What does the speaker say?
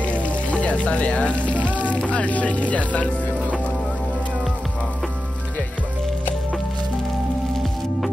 一键三连，暗示一键三连，不用了，啊，随便一碗。